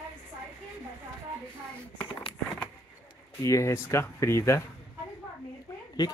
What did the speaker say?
ये है इसका फ्रीज़र, ठीक।